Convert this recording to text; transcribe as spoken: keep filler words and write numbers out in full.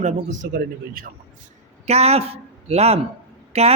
আমরা মুখস্থ করে নেব ইনশাআল্লাহ। কাফ লাম। কাফ।